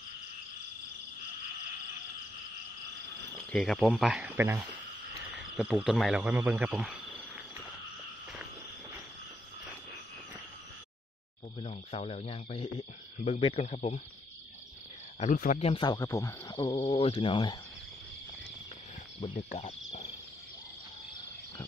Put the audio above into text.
โอเคครับผม ไปนั่ง ไปปลูกต้นไม้แล้วค่อยมาเบิ่งครับผม ผมพี่น้อง เช้าแล้วย่างไปเบิ่งเบ็ดก่อนครับผม อรุณสวัสดิ์ยามเช้าครับผม โอ้ย พี่น้องเอ้ย บรรยากาศครับ